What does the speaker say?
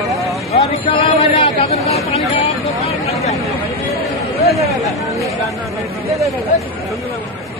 রিক্সাওয়ালা ভাইরা, যাদের পানি খাওয়ার দরকার।